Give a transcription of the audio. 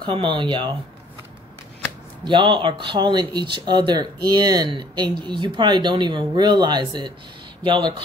Come on, y'all. Y'all are calling each other in, and you probably don't even realize it. Y'all are